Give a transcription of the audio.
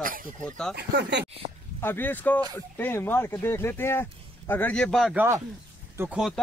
तो खोता। अभी इसको टेम मार के देख लेते हैं, अगर ये भागा तो खोता।